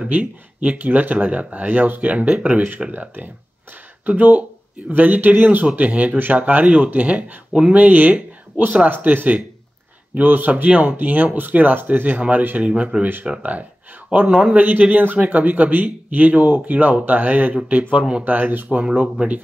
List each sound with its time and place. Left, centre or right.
0.1 s speech: right
5.8 s speech: right
7.8 s speech: right
12.6 s speech: right
14.5 s speech: right
17.9 s speech: right
18.2 s speech: right
18.9 s speech: right